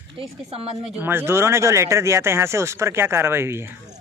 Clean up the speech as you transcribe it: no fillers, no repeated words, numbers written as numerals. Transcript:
तो इसके संबंध में जो मजदूरों ने जो लेटर दिया था यहाँ से, उस पर क्या कार्रवाई हुई है?